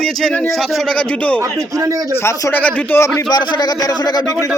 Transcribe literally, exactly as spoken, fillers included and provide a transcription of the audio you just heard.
দিয়েছেন সাতশো টাকার জুতো। আপনি কিনে নিয়ে গেছিলেন। সাতশো টাকার জুতো আপনি বারোশো টাকা, তেরোশো টাকা বিক্রি।